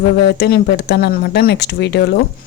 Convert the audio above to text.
అవే అయితే నేను పెడతాను అనమాట నెక్స్ట్ వీడియోలో.